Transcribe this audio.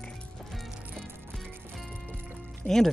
And a